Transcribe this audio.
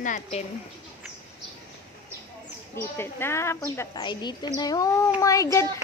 Natin. Dito na, punta tayo dito na. Oh my God!